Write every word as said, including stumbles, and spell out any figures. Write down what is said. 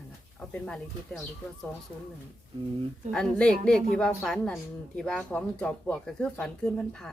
เอาเป็นบ้านเลขที่แต้วดีกว่าสองศูนย์หนึ่ง อืม อันเลขเลขที่ว่าฝันนั่นที่ว่าของจอบปลวกก็คือฝันขึ้นวันพระ